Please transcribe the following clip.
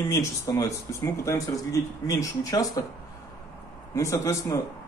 Меньше становится. То есть мы пытаемся разглядеть меньший участок, ну и, соответственно,